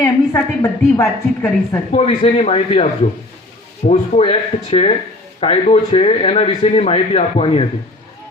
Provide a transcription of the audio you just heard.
એમની સાથે બધી વાતચીત કરી સર. પોસ્કો વિશેની માહિતી આપજો. પોસ્કો એક્ટ છે, કાયદો છે, એના વિશેની માહિતી આપવાની હતી.